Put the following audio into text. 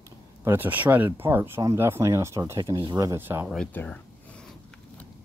But it's a shredded part, so I'm definitely going to start taking these rivets out right there.